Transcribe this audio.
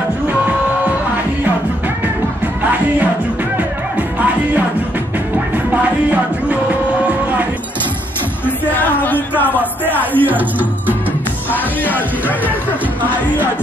You say I have it, but stay I hear you. I hear you. I hear you.